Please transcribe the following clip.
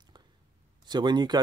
So when you go